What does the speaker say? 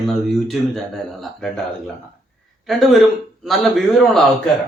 യൂട്യൂബിൽ രണ്ടാളുകളാണ്. രണ്ടുപേരും നല്ല വിവരമുള്ള ആൾക്കാരാണ്.